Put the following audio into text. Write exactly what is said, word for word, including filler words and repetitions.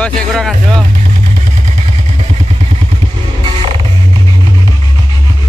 Saya kurang aja.